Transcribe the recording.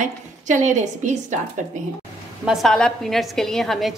चलें recipe start करते हैं। मसाला पीनट्स के लिए हमें।